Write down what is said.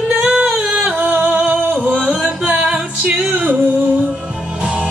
Know all about you.